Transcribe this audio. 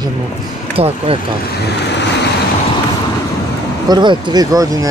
Tako je kako. Prve 3 godine.